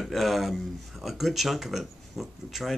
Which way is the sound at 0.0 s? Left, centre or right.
Centre.